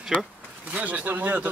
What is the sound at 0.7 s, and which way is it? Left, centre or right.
Speech, right.